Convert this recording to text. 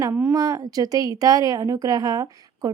ನಮ್ಮ ಜೊತೆ ಇದ್ದಾರೆ, ಅನುಗ್ರಹ.